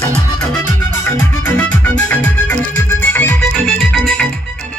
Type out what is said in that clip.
(no speech)